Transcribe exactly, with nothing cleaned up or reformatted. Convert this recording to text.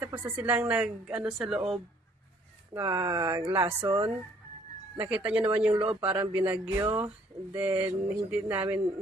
Tapos na silang nag, ano sa loob, naglason. Nakita nyo naman yung loob, parang binagyo. And then, hindi namin.